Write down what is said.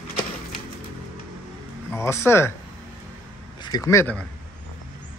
Nossa! Fiquei com medo agora.